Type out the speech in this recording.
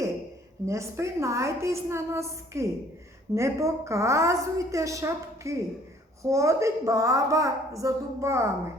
Не спинайтесь на носки, не показуйте шапки. Ходить баба за дубами.